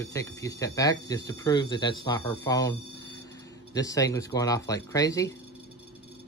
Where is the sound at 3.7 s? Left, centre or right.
Centre.